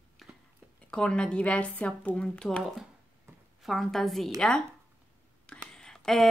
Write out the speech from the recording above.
con diverse appunto fantasie.